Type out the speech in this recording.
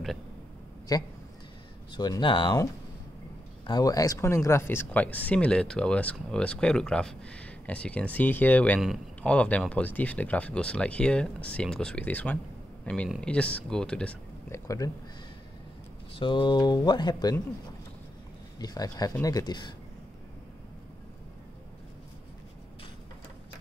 Okay, so now our exponent graph is quite similar to our square root graph. As you can see here, when all of them are positive, the graph goes like here. Same goes with this one. I mean, you just go to this that quadrant. So what happened if I have a negative?